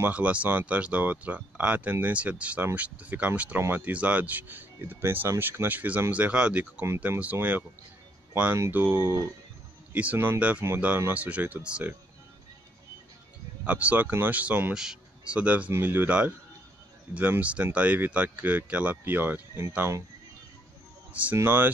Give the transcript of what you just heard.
Uma relação atrás da outra, há a tendência de ficarmos traumatizados e de pensarmos que nós fizemos errado e que cometemos um erro, quando isso não deve mudar o nosso jeito de ser. A pessoa que nós somos só deve melhorar e devemos tentar evitar que ela piore. Então, se nós